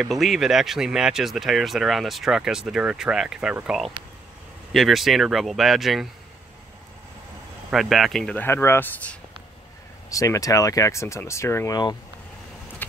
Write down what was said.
I believe it actually matches the tires that are on this truck as the DuraTrac, if I recall. You have your standard Rebel badging, red backing to the headrest, same metallic accents on the steering wheel.